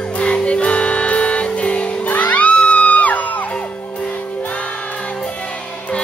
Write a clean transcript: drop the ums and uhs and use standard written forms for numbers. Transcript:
Happy birthday.